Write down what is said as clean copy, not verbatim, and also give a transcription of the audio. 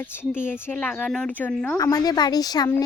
দিয়েছে লাগানোর জন্য। আমাদের বাড়ির সামনে।